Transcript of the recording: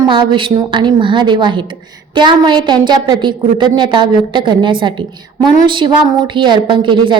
ब्रह्मा, विष्णू आणि महादेव आहेत. त्यामुळे त्यांच्याप्रती कृतज्ञता व्यक्त करण्यासाठी म्हणून शिवामूठ ही अर्पण केली जाते.